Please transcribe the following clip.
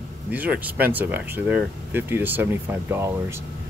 These are expensive, actually. They're $50 to $75.